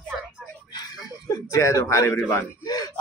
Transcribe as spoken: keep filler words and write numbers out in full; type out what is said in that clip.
जय जोहार एवरीवन।